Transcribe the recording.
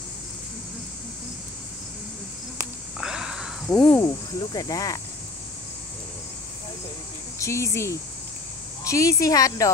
Ooh, look at that. Cheesy. Cheesy hot dog.